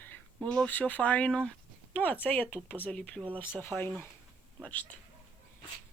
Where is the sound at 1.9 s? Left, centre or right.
Left.